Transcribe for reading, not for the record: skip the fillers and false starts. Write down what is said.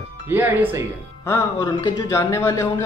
ये आइडिया सही है। हाँ, और उनके जो जानने वाले होंगे।